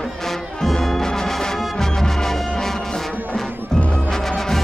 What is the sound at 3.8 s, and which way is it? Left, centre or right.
Music, left.